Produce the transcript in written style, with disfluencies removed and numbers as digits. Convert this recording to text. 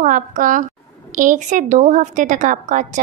आपका 1 से 2 हफ्ते तक आपका।